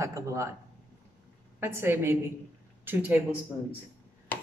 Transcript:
Heck of a lot. I'd say maybe 2 tablespoons.